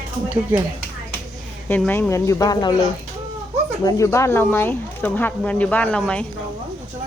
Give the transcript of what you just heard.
ทุกอย่าง เห็นไหมเหมือนอยู่บ้านเราเลย เหมือนอยู่บ้านเราไหมสมหักเหมือนอยู่บ้านเราไหม